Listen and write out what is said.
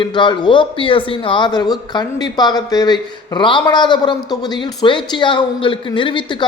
என்றால் ஓபிஎஸ்ஸின் ஆதரவு கண்டிப்பாக தேவை. ராமநாதபுரம் தொகுதியில் சுயேட்சையாக உங்களுக்கு நிரூபித்து.